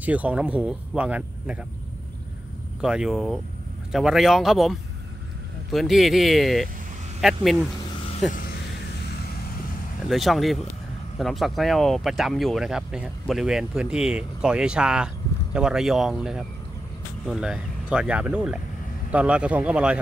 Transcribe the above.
ชื่อของน้ำหูว่างั้นนะครับ ก็อยู่จังหวัดระยองครับผม พื้นที่ที่ แอดมิน หรือช่องที่ ถนอมศักดิ์ Channel ประจำอยู่นะครับนี่ฮะบริเวณพื้นที่เกาะยายชาจังหวัดระยองนะครับ นู่นเลยทอดยาไปนู่นแหละ ตอนลอยกระทงก็มาลอย